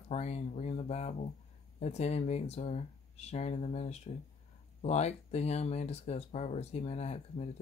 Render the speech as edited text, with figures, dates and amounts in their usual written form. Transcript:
Praying, reading the Bible, attending meetings, or sharing in the ministry. Like the young man discussed Proverbs, he may not have committed.